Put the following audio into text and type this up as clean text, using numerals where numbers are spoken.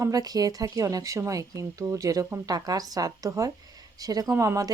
আমরা খেয়ে থাকি অনেক সময়, কিন্তু যেরকম টাকার শ্রাদ্ধ হয় সেরকম আমাদের।